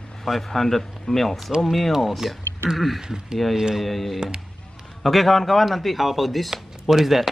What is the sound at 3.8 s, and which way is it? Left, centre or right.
Speech, centre.